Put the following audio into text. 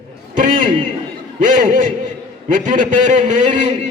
3-8. വ്യക്തിയുടെ പേര് മേരി.